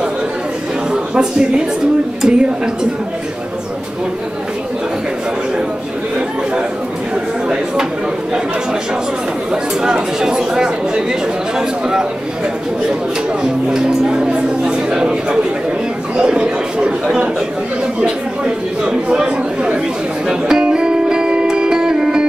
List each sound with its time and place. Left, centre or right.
2.2 s speech: centre
9.5 s speech: centre
13.4 s speech: centre
16.2 s speech: right
20.6 s music: right